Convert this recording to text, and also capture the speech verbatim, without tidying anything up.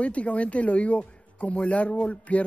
Poéticamente lo digo como el árbol pierde.